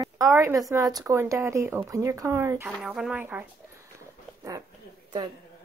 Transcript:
Alright, Miss Magical and Daddy, open your card. Can I open my card?